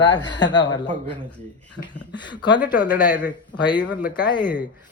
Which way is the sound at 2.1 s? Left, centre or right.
Centre.